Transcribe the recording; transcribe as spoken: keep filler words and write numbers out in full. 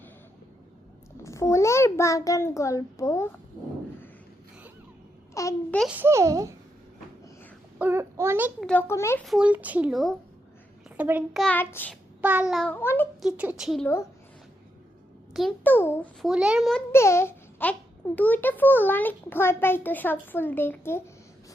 ফুলের বাগান গল্প। এক দেশে অনেক রকমের ফুল ছিল, তারপরে গাছপালা অনেক কিছু ছিল, কিন্তু ফুলের মধ্যে এক দুইটা ফুল অনেক ভয় পাইতো সব ফুলদেরকে।